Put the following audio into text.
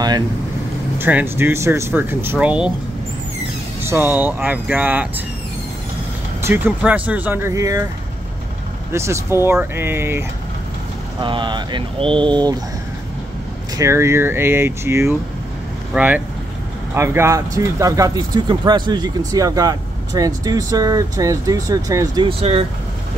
Transducers for control. So I've got two compressors under here. This is for an old Carrier AHU, right? I've got these two compressors. You can see I've got transducer, transducer, transducer.